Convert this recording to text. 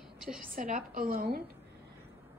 To set up alone.